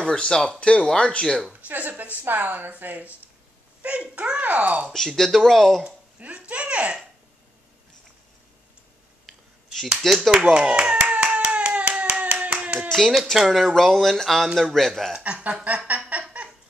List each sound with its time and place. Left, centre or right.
0.0 s speech: centre
1.5 s speech: right
3.8 s a child's voice: right
4.9 s speech: centre
5.9 s a child's voice: right
9.2 s a sound: centre
10.0 s speech: centre
10.5 s a child's voice: centre
11.1 s hands: right
13.5 s speech: centre
15.2 s a child's voice: right
16.1 s a sound: right